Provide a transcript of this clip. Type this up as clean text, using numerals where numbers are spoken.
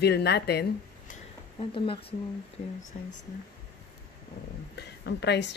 Natin. Ito maximum film size na. Oo. Ang price.